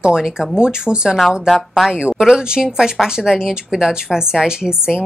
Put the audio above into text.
Tônica multifuncional da Payot. Produtinho que faz parte da linha de cuidados faciais recém